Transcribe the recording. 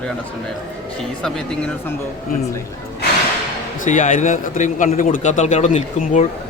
Contestant ആയിരുന്നു. പക്ഷേ ഈ സമയത്ത് ഇങ്ങനെ ഒരു സംഭവം മനസ്സിലായില്ല. പക്ഷേ ഈ ആര്യനെ അത്രയും കണ്ടിട്ട് കൊടുക്കാത്ത ആൾക്കാർ അവിടെ നിൽക്കുമ്പോൾ.